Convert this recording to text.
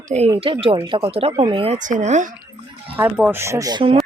তো এইটা জলটা কতটা কমে গেছে না? আর বর্ষার সময়।